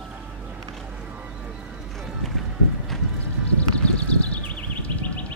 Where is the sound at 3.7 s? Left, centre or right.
Left.